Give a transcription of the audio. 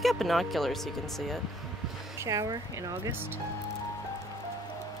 You got binoculars, you can see it. Shower in August.